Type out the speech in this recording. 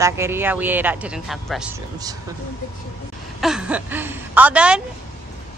Taqueria we ate at didn't have restrooms. All done?